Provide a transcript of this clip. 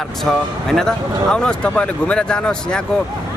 छ हैन त। आउनुहोस्, तपाईँहरूले घुमेर जानुहोस्। यहाँको।